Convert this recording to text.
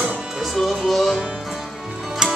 Whistle blow.